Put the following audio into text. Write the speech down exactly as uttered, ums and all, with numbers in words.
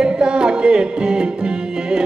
केटाकेटी।